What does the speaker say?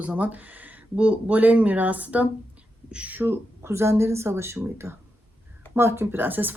Zaman. Bu Boleyn Mirası da şu Kuzenlerin Savaşı mıydı? Mahkum Prenses.